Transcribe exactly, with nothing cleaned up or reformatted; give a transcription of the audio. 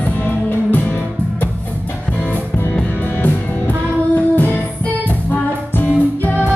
Same. I will listen hard to your.